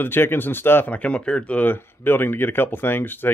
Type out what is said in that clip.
The chickens and stuff, and I come up here to the building to get a couple things to take.